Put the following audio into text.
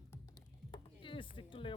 ইস, একটু লেগে।